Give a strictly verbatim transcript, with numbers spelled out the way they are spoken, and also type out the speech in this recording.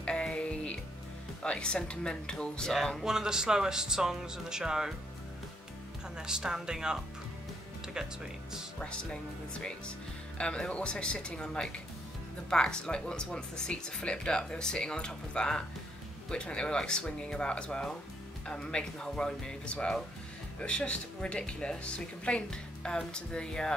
A like sentimental song. Yeah, one of the slowest songs in the show, and they're standing up to get sweets. Wrestling with sweets. Um, they were also sitting on like the backs, like once once the seats are flipped up, they were sitting on the top of that, which meant they were like swinging about as well, um, making the whole row move as well. It was just ridiculous. We complained um, to the uh,